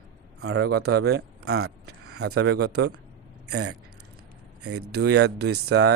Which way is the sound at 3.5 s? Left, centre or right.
Right.